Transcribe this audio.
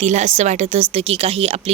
तिला असं वाटत असतं की काही आपली.